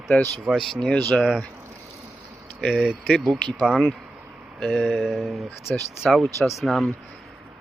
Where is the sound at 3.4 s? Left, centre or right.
Centre.